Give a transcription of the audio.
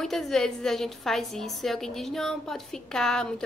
Muitas vezes a gente faz isso e alguém diz: não, pode ficar, muito